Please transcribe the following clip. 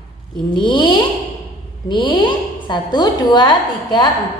Ini 1, 2, 3,